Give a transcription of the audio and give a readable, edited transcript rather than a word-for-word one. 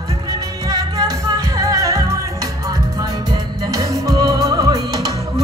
ፍቅርን የገፋኸው አንተ አይደለህም ወይ?